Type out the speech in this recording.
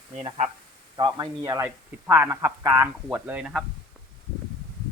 นี่นะครับ ก็ไม่มีอะไรผิดพลาดนะครับ กลางขวดเลยนะครับ